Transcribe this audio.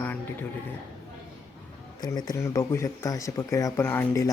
अंडी ठेवलेली आहेत. तर मित्रांनो, बघू शकता, अशा प्रकारे आपण अंडी.